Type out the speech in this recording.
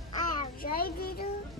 I have joy.